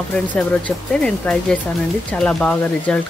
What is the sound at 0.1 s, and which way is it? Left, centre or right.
Speech, centre.